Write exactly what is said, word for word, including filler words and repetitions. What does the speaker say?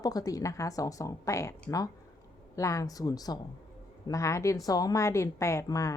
ปกตินะคะ สองสองแปด เนาะ ลาง ศูนย์สอง นะคะ เด่น สอง มาเด่น แปด มา